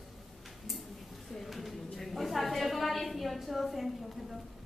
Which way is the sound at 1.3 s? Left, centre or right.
Centre.